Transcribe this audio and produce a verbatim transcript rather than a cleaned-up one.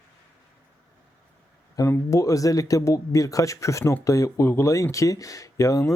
Yani bu özellikle bu birkaç püf noktayı uygulayın ki yağınız